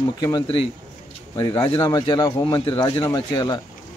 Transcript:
ముఖ్యమంత్రి మరి రాజీనామా చేయాలా, హోంమంత్రి రాజీనామా చేయాలా?